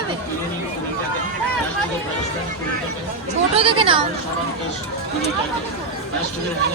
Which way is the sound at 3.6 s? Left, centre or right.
Centre.